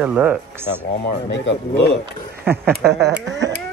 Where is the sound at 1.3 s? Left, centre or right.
Left.